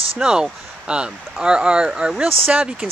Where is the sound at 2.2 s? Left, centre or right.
Right.